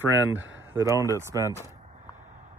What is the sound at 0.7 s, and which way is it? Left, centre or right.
Speech, centre.